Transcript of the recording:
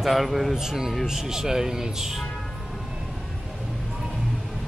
Տարբերություն հյուսիսայինից։